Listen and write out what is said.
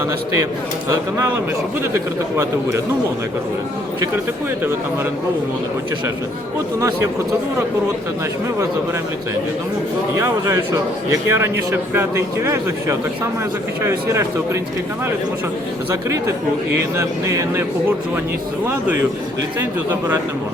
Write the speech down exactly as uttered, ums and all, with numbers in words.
Нести каналами, що будете критикувати уряд, ну, умовно я кажу, уряд. Чи критикуєте ви там Р Н Б О, умовно, чи ще щось? От у нас є процедура коротка, значить, ми вас заберемо ліцензію. Тому я вважаю, що як я раніше п'ятий T V захищав, так само я захищаю всі решта українських каналів, тому що за критику і не, не, не погоджуваність з владою ліцензію забирати не можна.